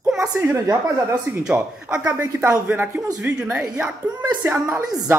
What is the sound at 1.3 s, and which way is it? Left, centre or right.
A woman's voice, right.